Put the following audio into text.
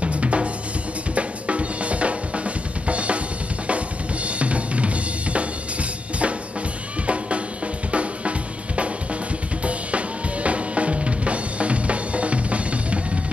(no speech)